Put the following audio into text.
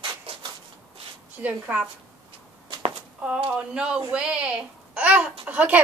She's doing crap. Oh, no way. Okay.